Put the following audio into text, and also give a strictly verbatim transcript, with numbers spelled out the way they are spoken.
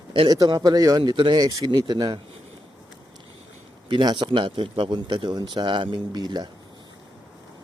And ito nga pala yon, dito na yung eskinita na pinasok natin papunta doon sa aming villa.